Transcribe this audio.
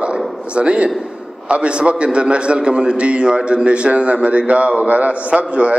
रहा है, ऐसा नहीं है। अब इस वक्त international community, United Nations, America वगैरह सब जो है।